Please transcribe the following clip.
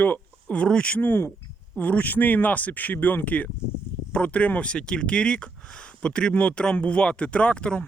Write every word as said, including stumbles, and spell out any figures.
Вручну, вручний насип щебенки протримався тільки рік. Потрібно трамбувати трактором.